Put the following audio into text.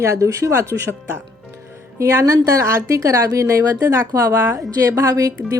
या दिवशी वाचू शकता. यानंतर आरती करावी, नैवेद्य दाखवावा. जे भाविक.